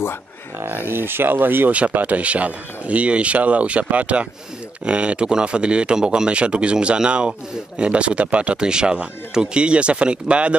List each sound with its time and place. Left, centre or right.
0.7 s speech: right
1.7 s a man's voice: right